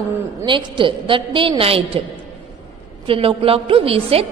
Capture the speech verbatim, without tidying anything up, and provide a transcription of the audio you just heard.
Next that day night twelve o'clock to we said.